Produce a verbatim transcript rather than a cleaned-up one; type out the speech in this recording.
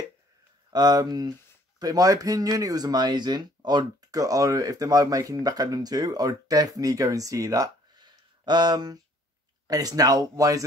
Um, but in my opinion, it was amazing. I'd go, I'd, if they might making Black Adam two, I'd definitely go and see that. Um, and it's now why is